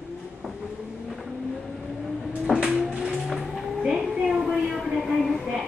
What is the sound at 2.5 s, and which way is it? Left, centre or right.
Sliding door, centre.